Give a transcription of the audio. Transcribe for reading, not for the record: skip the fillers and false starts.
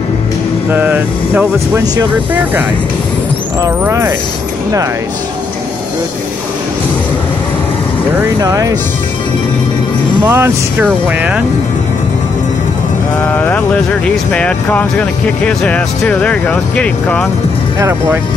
The Novus windshield repair guy. All right. Nice. Good. Very nice. Monster win. That lizard, he's mad. Kong's going to kick his ass, too. There he goes. Get him, Kong. Attaboy.